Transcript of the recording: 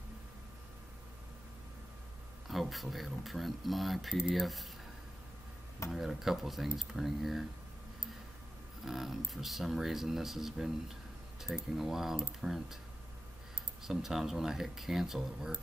Hopefully it'll print my PDF. I got a couple things printing here. For some reason this has been taking a while to print. Sometimes when I hit cancel it works.